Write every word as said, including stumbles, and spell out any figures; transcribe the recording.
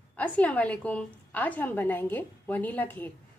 अस्सलाम वालेकुम। आज हम बनाएंगे वनीला खीर।